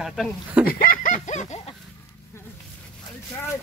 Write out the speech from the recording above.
Dateng.